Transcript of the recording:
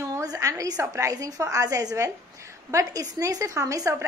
News and very surprising for us as well. But इसने सिर्फ हमें सरप्राइज।